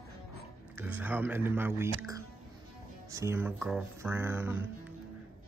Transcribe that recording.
This is how I'm ending my week. Seeing my girlfriend.